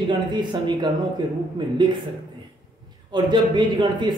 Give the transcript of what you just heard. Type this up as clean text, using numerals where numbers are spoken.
बीजगणितीय समीकरणों के रूप में लिख सकते हैं। और जब बीजगणितीय